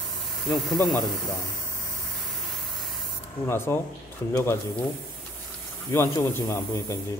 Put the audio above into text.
이러면 금방 마르니까. 그러고 나서 돌려가지고 이 안쪽은 지금 안 보이니까 이제.